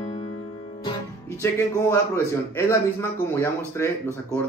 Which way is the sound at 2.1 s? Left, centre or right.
Centre.